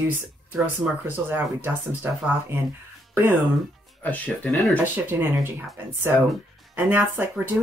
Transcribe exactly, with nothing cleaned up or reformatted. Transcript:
Do throw some more crystals out, we dust some stuff off, and boom, A shift in energy. A shift in energy happens. So, mm-hmm. and that's like we're doing.